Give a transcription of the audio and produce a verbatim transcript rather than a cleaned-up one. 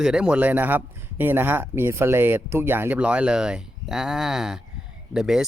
ถือได้หมดเลยนะครับ นี่นะฮะ มีเฟลตทุกอย่างเรียบร้อยเลยอ่า the best.